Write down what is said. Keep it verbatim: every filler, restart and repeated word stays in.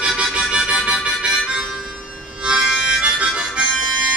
(no speech)